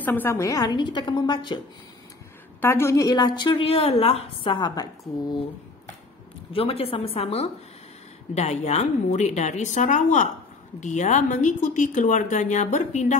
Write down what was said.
Sama-sama ya, hari ini kita akan membaca. Tajuknya ialah Cerialah Sahabatku. Jom baca sama-sama. Dayang, murid dari Sarawak. Dia mengikuti keluarganya berpindah.